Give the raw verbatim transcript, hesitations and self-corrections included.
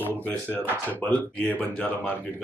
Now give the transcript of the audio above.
सौ रुपए से अलग से बल्ब। ये बंजारा मार्केट।